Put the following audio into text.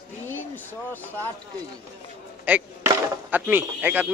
360 KG. एक आदमी, एक आदमी।